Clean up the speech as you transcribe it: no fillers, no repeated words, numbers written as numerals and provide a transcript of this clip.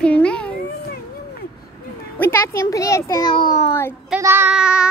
Filmez. Uitați-mi, prietenilor! Ta-da!